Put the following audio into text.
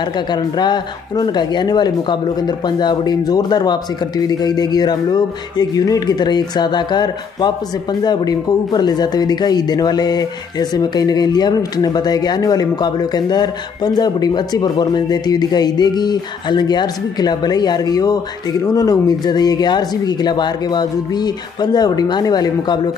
हार का कारण रहा। उन्होंने कहा कि आने वाले मुकाबलों के अंदर पंजाब टीम जोरदार वापसी करती हुई दिखाई देगी और हम लोग एक यूनिट की तरह एक साथ आकर वापस से पंजाब टीम को ऊपर ले जाते हुए दिखाई देने वाले हैं। ऐसे में कहीं ना कहीं लियाम लिविंगस्टन ने बताया कि आने वाले मुकाबलों के अंदर पंजाब टीम अच्छी परफॉर्मेंस देती हुई दिखाई देगी। हालांकि आरसीबी के खिलाफ भले ही हार गई हो, लेकिन उन्होंने उम्मीद जताई है कि आरसीबी के खिलाफ हार के बावजूद भी पंजाब टीम आने वाले मुकाबलों।